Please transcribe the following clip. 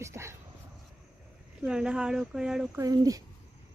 చూడండి, ఆడొక్క ఆడొక్క ఉంది.